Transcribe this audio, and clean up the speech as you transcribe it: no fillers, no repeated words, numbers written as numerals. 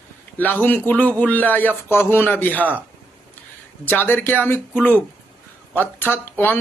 লাহুম কুলুবুল্লা ইয়াফকাহুনা বিহা, যাদেরকে আমি কুলুব অর্থাৎ।